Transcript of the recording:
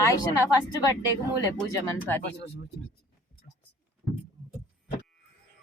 ಆಯುಷನ first ಬರ್ಡೇಗೆ ಮೂಲೆ ಪೂಜೆ ಮನ್ಪಾದಿ.